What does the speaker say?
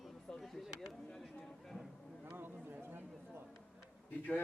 Hikaye.